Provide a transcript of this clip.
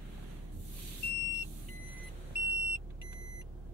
(no speech)